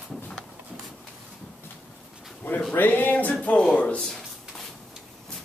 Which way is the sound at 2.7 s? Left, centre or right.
Left.